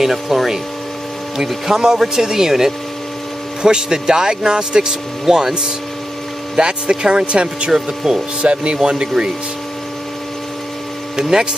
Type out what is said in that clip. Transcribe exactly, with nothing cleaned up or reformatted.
Of chlorine. We would come over to the unit, push the diagnostics once. That's the current temperature of the pool, seventy-one degrees. The next